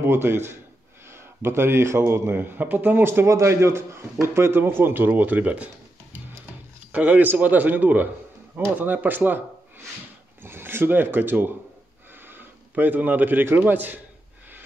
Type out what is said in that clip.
Работает. Батареи холодные. А потому что вода идет вот по этому контуру, вот, ребят. Как говорится, вода же не дура. Вот она пошла сюда и в котел. Поэтому надо перекрывать.